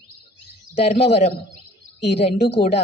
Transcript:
ధర్మవరం ఈ రెండు కూడా.